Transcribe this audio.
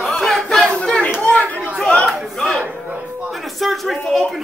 Then a surgery for open.